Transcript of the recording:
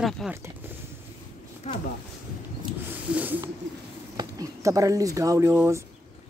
Parte. Taparelli sgaulios.